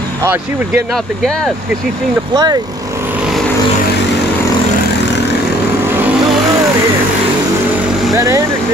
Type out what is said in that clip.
She was getting out the gas because she seen the flames. What's going on here? Ben Anderson.